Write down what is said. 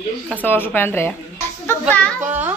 Ca să o ajut pe Andreea. Vă pupăm!